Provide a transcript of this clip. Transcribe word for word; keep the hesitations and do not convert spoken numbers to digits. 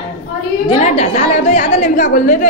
जिन्हें ढसा लगा तो याद लिमका खोल दे।